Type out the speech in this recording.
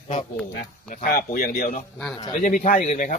โอ้โหนะค่าปุ๋ยอย่างเดียวเนาะ น่าจะ แล้วยังมีค่าอย่างอื่นไหมครับ